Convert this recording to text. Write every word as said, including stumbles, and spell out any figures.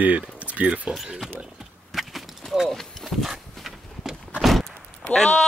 Dude, it's beautiful. Oh. And